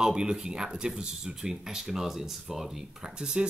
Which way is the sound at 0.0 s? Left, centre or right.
Centre.